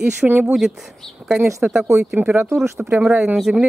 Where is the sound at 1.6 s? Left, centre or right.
Right.